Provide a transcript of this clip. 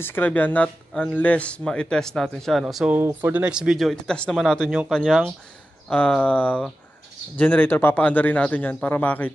Describe yan not unless ma-test natin siya, no? So for the next video, ititest naman natin yung kanyang generator. Papaandarin natin yan para makita.